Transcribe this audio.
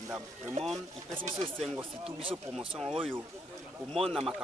Ndambo. Vraiment epesi biso esengo, surtout biso promotion oyo komona makambo.